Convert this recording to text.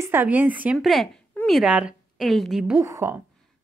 Está bien siempre mirar el dibujo.